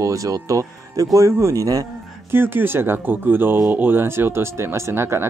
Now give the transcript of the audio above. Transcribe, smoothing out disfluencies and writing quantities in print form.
場と、で、こういう風にね、救急車が国道を横断しようとしていまして、なかな